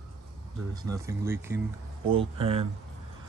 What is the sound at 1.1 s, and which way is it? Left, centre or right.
Speech, centre.